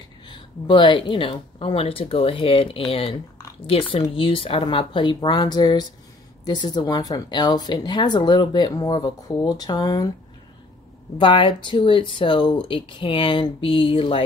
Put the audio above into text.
But, you know, I wanted to go ahead and get some use out of my putty bronzers. This is the one from e.l.f. It has a little bit more of a cool tone vibe to it, so it can be